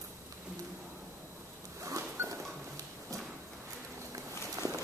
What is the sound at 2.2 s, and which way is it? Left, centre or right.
Dog, right.